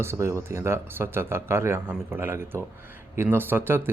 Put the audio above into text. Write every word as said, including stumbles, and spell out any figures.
ಪುರಸಭೆಯ ವತಿಯಿಂದ ಸ್ವಚ್ಛತಾ ಕಾರ್ಯ ಹಮ್ಮಿಕೊಳ್ಳಲಾಗಿತ್ತು. ಇನ್ನು ಸ್ವಚ್ಛತೆ.